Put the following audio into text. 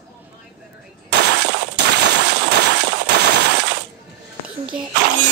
Didn't get.